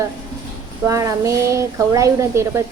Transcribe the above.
પણ અમે ખવડાવ્યું ને તે લોકોએ.